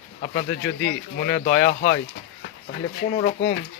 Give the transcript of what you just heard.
আপনাদের যদি মনে দয়া হয় তাহলে কোনো রকম।